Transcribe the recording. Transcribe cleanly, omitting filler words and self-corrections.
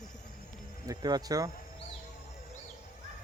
দেখতে পাচ্ছ।